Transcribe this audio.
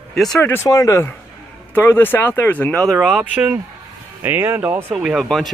Yes, sir, I just wanted to throw this out there as another option. And also we have a bunch